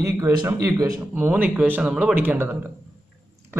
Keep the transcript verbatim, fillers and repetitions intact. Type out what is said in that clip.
ഈ ഇക്വേഷനും ഈ ഇക്വേഷനും, മൂന്ന് ഇക്വേഷൻ നമ്മൾ പഠിക്കേണ്ടതുണ്ട്.